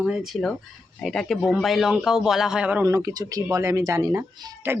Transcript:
হয়েছিল। এটাকে বোম্বাই লঙ্কাও বলা হয়, আবার অন্য কিছু কি বলে আমি জানি না। এটা।